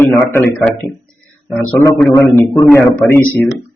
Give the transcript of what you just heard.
ஆற்றலை காட்டி நான் சொல்லக்கூடிய உணர்வை நீ கூர்மையாக பதிவு செய்து.